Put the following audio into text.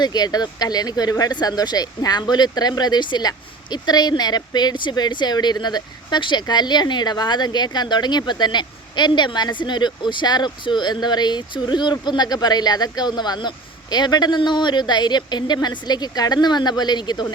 കേട്ടതും കല്യാണിക്ക് ഒരുപാട് സന്തോഷമായി. ഞാൻ പോലും ഇത്രയും പ്രതീക്ഷിച്ചില്ല. ഇത്രയും നേരം പേടിച്ച് പേടിച്ച് എവിടെ ഇരുന്നത്. പക്ഷേ കല്യാണിയുടെ വാദം കേൾക്കാൻ തുടങ്ങിയപ്പോൾ തന്നെ എന്റെ മനസ്സിനൊരു ഉഷാറും എന്താ പറയുക, ഈ ചുറുചുറുപ്പെന്നൊക്കെ പറയില്ല, അതൊക്കെ ഒന്ന് വന്നു. എവിടെ നിന്നോ ഒരു ധൈര്യം എന്റെ മനസ്സിലേക്ക് കടന്നു വന്ന പോലെ എനിക്ക് തോന്നി.